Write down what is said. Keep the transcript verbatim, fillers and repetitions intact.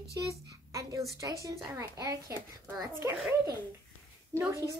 Pictures and illustrations are by Eric Hill. Well, let's get reading. Naughty.